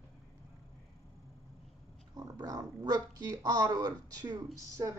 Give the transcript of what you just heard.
Connor Brown, rookie auto out of 279.